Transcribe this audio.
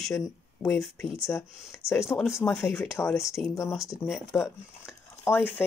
With Peter. So it's not one of my favourite TARDIS teams, I must admit, but I think.